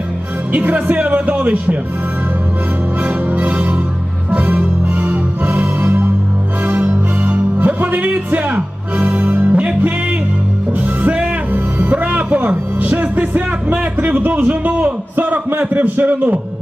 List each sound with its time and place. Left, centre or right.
0.5 s a man's voice: right
3.0 s music: right
14.0 s a man's voice: right